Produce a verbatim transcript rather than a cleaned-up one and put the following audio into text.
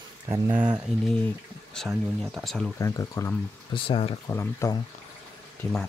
Karena ini sanyonya tak salurkan ke kolam besar, kolam tong. Di